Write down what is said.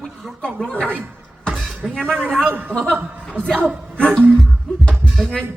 อุ๊ยรถกล่องดวงใจ เป็นไงบ้างไอ้ดาว เออเอาเสียว เป็นไง